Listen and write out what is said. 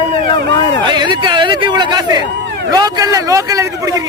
எதுக்கு இவ்வளவு காசு? லோக்கல்ல எதுக்கு பிடிக்கிறீங்க?